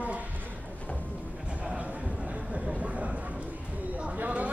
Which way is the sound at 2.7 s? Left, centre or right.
Right.